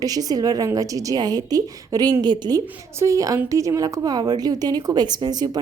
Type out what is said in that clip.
छोटीशी सिल्वर रंगाची जी आहे ती रिंग घेतली. सो ही अंगठी जी मला खूप आवडली होती आणि खूप एक्सपेन्सिव्ह पण.